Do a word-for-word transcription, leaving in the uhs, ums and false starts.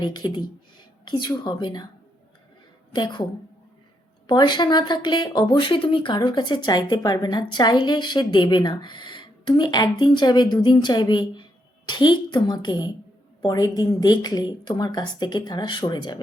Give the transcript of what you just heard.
রেখে দিই, কিছু হবে না। দেখো, পয়সা না থাকলে অবশ্যই তুমি কারোর কাছে চাইতে পারবে না, চাইলে সে দেবে না। তুমি একদিন চাইবে, দুদিন চাইবে, ঠিক তোমাকে পরের দিন দেখলে তোমার কাছ থেকে তারা সরে যাবে।